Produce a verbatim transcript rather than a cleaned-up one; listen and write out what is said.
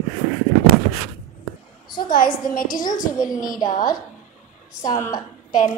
So guys, the materials you will need are some pen.